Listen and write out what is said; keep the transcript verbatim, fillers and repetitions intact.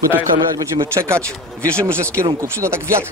My tu w każdym razie będziemy czekać. Wierzymy, że z kierunku przyjdą tak wiatr.